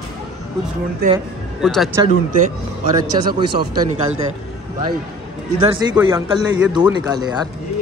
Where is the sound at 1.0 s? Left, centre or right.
Right.